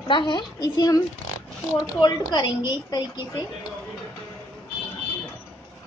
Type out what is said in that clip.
कपड़ा है, इसे हम फोर फोल्ड करेंगे इस तरीके से।